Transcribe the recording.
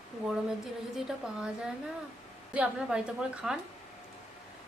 গরমের দিনে যদি এটা পাওয়া যায় না, যদি আপনার বাড়িতে করে খান।